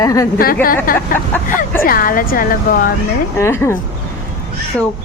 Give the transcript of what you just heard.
చాలా చాలా బాగుంది. సో.